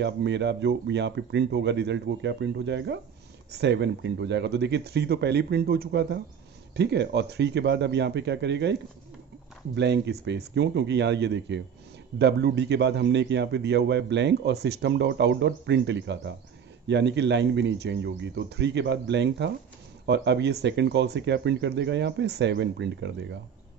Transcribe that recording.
अब मेरा जो यहाँ पे प्रिंट होगा रिजल्ट वो क्या प्रिंट हो जाएगा, 7 प्रिंट हो जाएगा। तो देखिए 3 तो पहले ही प्रिंट हो चुका था, ठीक है, और 3 के बाद अब यहाँ पे क्या करेगा, एक ब्लैंक स्पेस। क्यों? क्योंकि यहाँ ये देखिए WD के बाद हमने एक यहाँ पे दिया हुआ है ब्लैंक और system.out.print लिखा था, यानी कि लाइन भी नहीं चेंज होगी। तो 3 के बाद ब्लैंक था और अब ये सेकंड कॉल से क्या प्रिंट कर देगा, यहाँ पे 7 प्रिंट कर देगा।